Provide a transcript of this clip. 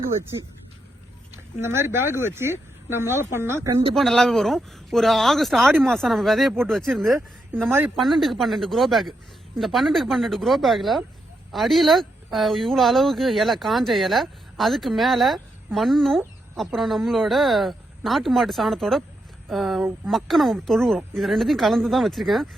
வச்சு இந்த மாதிரி பேக் வச்சு நம்மளால பண்ணால் கண்டிப்பாக நல்லாவே வரும். ஒரு ஆகஸ்ட் ஆடி மாதம் நம்ம விதையை போட்டு வச்சிருந்து இந்த மாதிரி 12க்கு 12 க்ரோ பேக், இந்த 12க்கு 12 க்ரோ பேக்கில் அடியில் இவ்வளோ அளவுக்கு இலை, காஞ்ச இலை, அதுக்கு மேலே மண்ணும் அப்புறம் நம்மளோட நாட்டு மாட்டு சாணத்தோட மக்கனை தொழு உரம், இது ரெண்டுத்தையும் கலந்து தான் வச்சுருக்கேன்.